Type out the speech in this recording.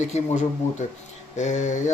Який може бути. Я